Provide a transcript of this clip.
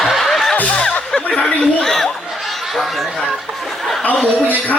ไม่ฟังที่กูพูดเหรอ ฟังแต่ไม่ทัน เอาหมูไปกินข้าว